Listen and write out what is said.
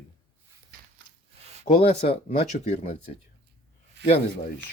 Колеса на 14. Я не знаю,